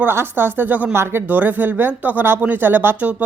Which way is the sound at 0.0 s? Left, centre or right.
Right.